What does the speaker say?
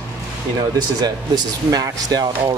You know, this is maxed out.